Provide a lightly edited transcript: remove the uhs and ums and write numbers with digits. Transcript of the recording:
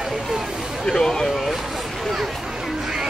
Jo.